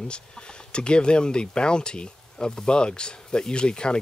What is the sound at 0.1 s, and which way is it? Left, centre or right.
Speech, left.